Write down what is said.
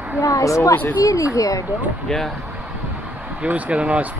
Yeah, it's quite hilly here though. Yeah. You always get a nice.